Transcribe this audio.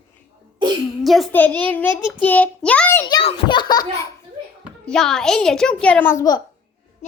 Gösterilmedi ki. Ya Elya ya. Ya Elya çok yaramaz bu.